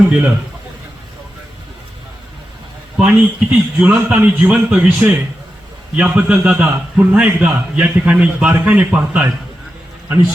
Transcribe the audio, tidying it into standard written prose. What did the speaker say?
दिलं. पाणी किती ज्वलंत आणि जिवंत विषय याबद्दल दादा पुन्हा एकदा या ठिकाणी बारकाईने पाहतायत आणि.